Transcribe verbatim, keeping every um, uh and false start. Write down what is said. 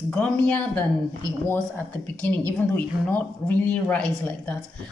Gummier than it was at the beginning, even though it did not really rise like that.